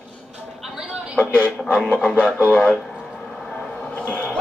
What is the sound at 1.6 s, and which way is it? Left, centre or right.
Speech, left.